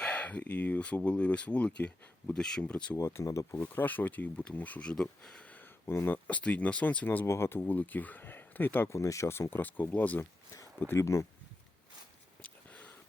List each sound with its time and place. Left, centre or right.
0.0 s speech: left
2.9 s speech: left
3.2 s speech: left
3.6 s speech: left; by 5.5 s centre
5.5 s a sound: left
6.2 s speech: left
7.3 s speech: left
8.9 s speech: left
10.8 s speech: left
12.4 s a sound: centre